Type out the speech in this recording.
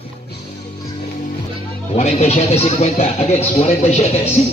47-50 against 47.